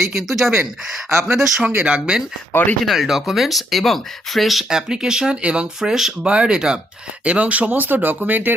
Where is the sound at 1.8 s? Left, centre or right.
Centre.